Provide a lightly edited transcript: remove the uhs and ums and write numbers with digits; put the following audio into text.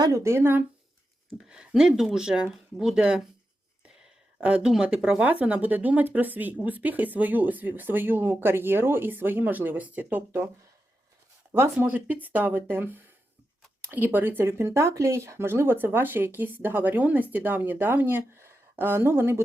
Людина не дуже буде думати про вас, вона буде думати про свій успіх і свою кар'єру і свої можливості. Тобто вас можуть підставити і по рыцарю Пентаклей, можливо, це ваші якісь договоренності давні-давні, ну, вони будуть.